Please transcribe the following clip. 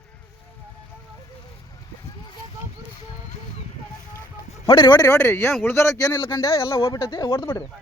ಹೊಡಿರಿ ಹೊಡಿರಿ ಹೊಡಿರಿ. ಏನು ಉಳ್ದರಕ್ಕೆ ಏನಿಲ್ಲ ಕಂಡೆ, ಎಲ್ಲ ಹೋಗ್ಬಿಟ್ಟೈತಿ, ಹೊಡೆದು ಬಿಡ್ರಿ.